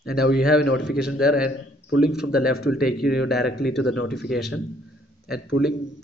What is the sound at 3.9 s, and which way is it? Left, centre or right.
Speech, left.